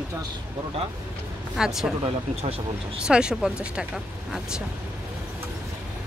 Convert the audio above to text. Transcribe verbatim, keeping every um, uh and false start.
পঞ্চাশ বড়টা। আচ্ছা, ছোটটা হলো আপনি ছয়শো পঞ্চাশ। ছয়শো পঞ্চাশ টাকা। আচ্ছা।